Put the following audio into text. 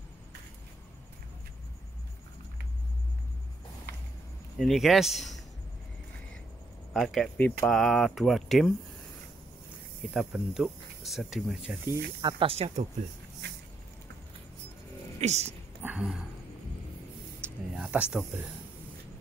Ini guys, pakai pipa 2 dim, kita bentuk sedemikian, jadi atasnya double. Ini atas double.